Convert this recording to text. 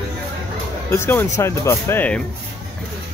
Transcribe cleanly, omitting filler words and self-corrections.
Let's go inside the buffet.